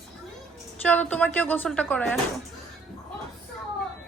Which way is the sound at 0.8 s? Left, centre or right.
Centre.